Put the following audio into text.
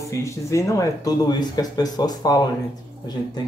Fishes e não é tudo isso que as pessoas falam, gente. A gente tem